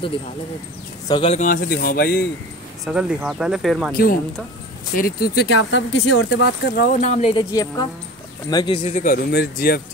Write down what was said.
तो दिखा ले फिर। शकल कहाँ से दिखाऊं भाई? शकल दिखा पहले, फिर मान क्यों? हम तो। तेरी तुझसे क्या पता किसी और से बात कर रहा हो, नाम ले दे जीएफ का। मैं किसी से करूँ, मेरी जीएफ।